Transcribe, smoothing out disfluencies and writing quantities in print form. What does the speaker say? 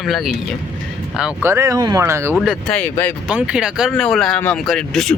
લાગી ગયો. આમ કરે હું માણસ કે ઉડે જ થાય ભાઈ. પંખીડા કરને ઓલા આમ આમ કરી ઢુસુક.